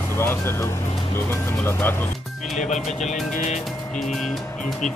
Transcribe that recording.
युवाओं से लोगों से मुलाकात होगी। लेवल पे चलेंगे कि यूपी।